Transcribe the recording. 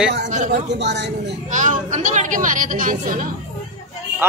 अंदर ਵੜ के मारा इन्होंने। हाँ, अंदर ਵੜ के मारे दुकान से ना।